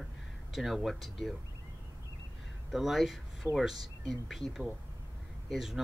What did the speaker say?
to know what to do. The life force in people is no